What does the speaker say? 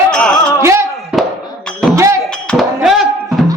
Gate gate gate.